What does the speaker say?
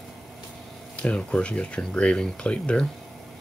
And of course you got your engraving plate there.